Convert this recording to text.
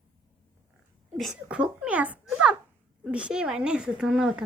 Bir şey kokmuyor aslında da. Bir şey var. Neyse tadına bakalım.